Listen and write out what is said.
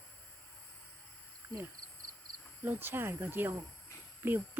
เนี่ย รสชาติก็จะออกเป